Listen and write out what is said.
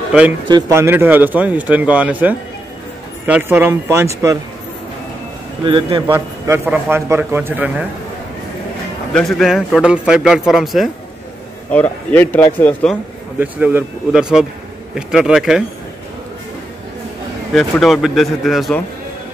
Train सिर्फ 5 minute हुआ दोस्तों इस ट्रेन को आने से। प्लेटफॉर्म 5 पर चलिए देखते हैं प्लेटफॉर्म 5 पर कौन सी ट्रेन है। आप देख सकते हैं टोटल 5 प्लेटफॉर्म्स है और 8 ट्रैक्स है दोस्तों। आप देख सकते हैं उधर सब एक्स्ट्रा ट्रैक है। ये foot over bridge देख सकते हैं दोस्तों।